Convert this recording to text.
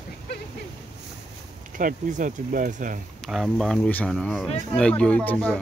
Sak pou sa tout bagay sa? Ah, m pa konn pou sa non. Nèg yo di m sa.